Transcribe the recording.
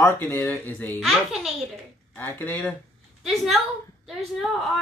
Akinator is a Akinator. Akinator? There's no R.